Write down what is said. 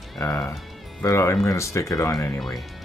But I'm going to stick it on anyway.